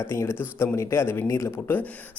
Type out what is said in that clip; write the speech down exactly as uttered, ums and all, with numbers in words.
எல்லாத்தையும் எடுத்து சுத்தம் பண்ணிவிட்டு அதை வெந்நீரில் போட்டு.